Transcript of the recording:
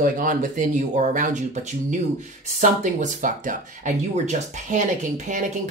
Going on within you or around you, but you knew something was fucked up and you were just panicking, panicking,